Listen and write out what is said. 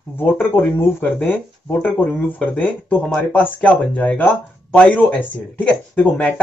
Water को remove कर दें, वाटर को रिमूव कर दें तो हमारे पास क्या बन जाएगा, पायरो एसिड, ठीक है। देखो मेटा